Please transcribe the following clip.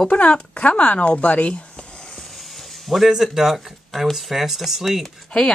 Open up. Come on, old buddy. What is it, Duck? I was fast asleep. Hey,